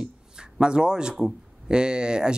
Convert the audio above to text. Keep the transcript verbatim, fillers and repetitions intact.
Mas lógico, é, a